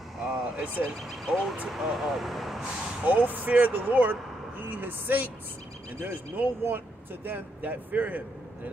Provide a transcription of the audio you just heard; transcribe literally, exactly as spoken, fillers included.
Uh, it says, Oh, to, uh, uh, oh, fear the Lord, ye his saints, and there is no want to them that fear him. And